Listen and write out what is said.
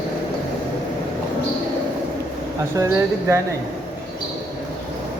আসলে এদিক যায় নাই।